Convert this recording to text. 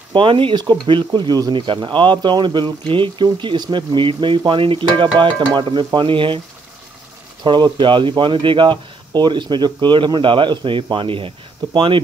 पानी इसको बिल्कुल यूज़ नहीं करना है, आब त्राउन बिल्कुल कहीं, क्योंकि इसमें मीट में भी पानी निकलेगा बाहर, टमाटर में पानी है, थोड़ा बहुत प्याज भी पानी देगा, और इसमें जो कर्ड हमने डाला है उसमें भी पानी है, तो पानी।